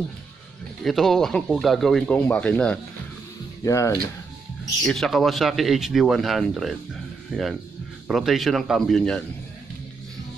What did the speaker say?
Ito ang gagawin kong makina. Yan. It's a Kawasaki HD100. Yan. Rotation ng cambio niyan.